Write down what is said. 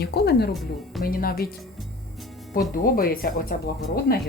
Ніколи не роблю. Мені навіть подобається оця благородна.